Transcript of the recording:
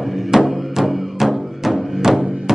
(no speech)